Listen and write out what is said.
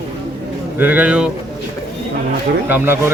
দীর্ঘায়ু কামনা করে।